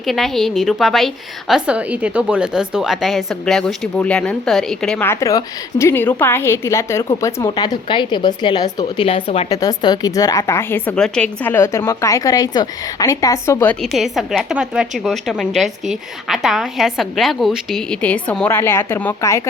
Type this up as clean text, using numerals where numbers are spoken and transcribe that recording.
की नाही निरूपाबाई, असं इथे तो बोलत असतो. आता ह्या सगळ्या गोष्टी बोलल्यानंतर इकडे मात्र जी निरूपा आहे तिला तर खूपच मोठा धक्का इथे बसलेला असतो. तिला असं वाटत असतं की जर आता हे सगळं चेक झालं तर मग काय करायचं. आणि त्याचसोबत इथे सगळ्यात महत्त्वाची गोष्ट म्हणजेच की आता ह्या सगळ्या गोष्टी इथे समोर आल्या तर मग काय.